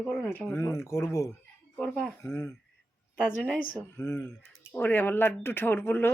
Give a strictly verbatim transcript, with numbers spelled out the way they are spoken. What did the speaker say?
করো না ঠাকুর। হুম, করবো। করবা? হুম। তার জন্য আইসো? হুম। ওরে আমার লাড্ডু ঠাকুর বললো।